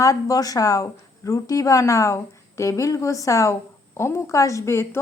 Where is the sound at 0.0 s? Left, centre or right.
Left.